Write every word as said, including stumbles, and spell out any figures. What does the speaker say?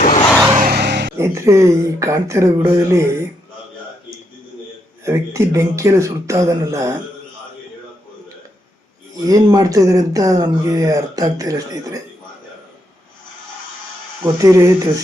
ಸ್ನೇಹಿತರೆ, ಈ ಕಾಣ್ತಿರೋ ವಿಡಿಯೋದಲ್ಲಿ ಆ ವ್ಯಕ್ತಿ ಬೆಂಕಿಯಲ್ಲಿ ಸುಡ್ತಾ ಇದ್ದಾನಲ್ಲ, ಏನು ಮಾಡ್ತಾ ಇದಾರೆ ಅಂತ ನಮಗೆ ಅರ್ಥ ಆಗ್ತಾ ಇಲ್ಲ ಸ್ನೇಹಿತರೆ. ಗೊತ್ತಿದ್ರೆ ತಿಳಿಸಿ.